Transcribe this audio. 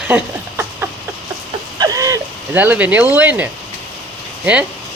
ચાલો બેન, એવું હોય ને? હે?